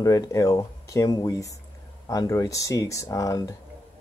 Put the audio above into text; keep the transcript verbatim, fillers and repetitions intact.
L came with Android six and.